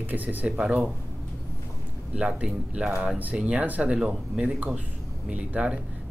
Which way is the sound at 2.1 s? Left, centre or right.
Right.